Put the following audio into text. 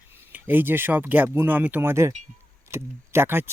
এই যে সব গ্যাপগুলো আমি তোমাদের দেখাচ্ছি।